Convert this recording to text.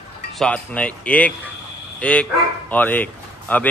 साथ में एक, एक और एक। अब।